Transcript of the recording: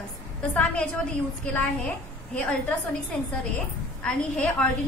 तसं आम्ही याच्यामध्ये यूज केला आहे. हे अल्ट्रासोनिक सेन्सर आहे आणि हे ऑर्डिनो.